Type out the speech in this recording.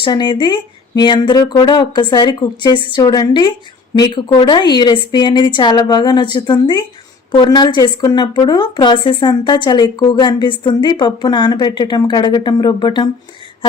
అనేది మీ అందరూ కూడా ఒక్కసారి కుక్ చేసి చూడండి. మీకు కూడా ఈ రెసిపీ అనేది చాలా బాగా నచ్చుతుంది. పూర్ణాలు చేసుకున్నప్పుడు ప్రాసెస్ అంతా చాలా ఎక్కువగా అనిపిస్తుంది. పప్పు నానబెట్టడం, కడగటం, రుబ్బటం.